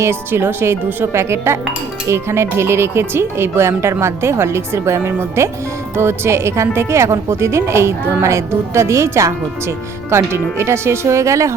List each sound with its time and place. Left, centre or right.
0.0 s a woman's voice: right